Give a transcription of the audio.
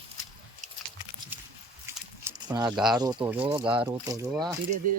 પણ આ ગારો તો જો, ગારો તો જો આ. ધીરે ધીરે.